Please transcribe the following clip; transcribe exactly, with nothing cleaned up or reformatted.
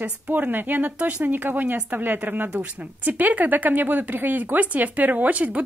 Спорная, и она точно никого не оставляет равнодушным. Теперь, когда ко мне будут приходить гости, я в первую очередь буду